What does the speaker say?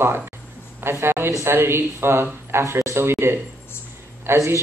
My family decided to eat pho after, so we did. As usual.